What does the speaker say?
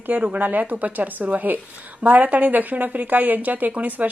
रुग्णालयात उपचार सुरू आहे. भारत आणि दक्षिण आफ्रिका यांच्यात 19.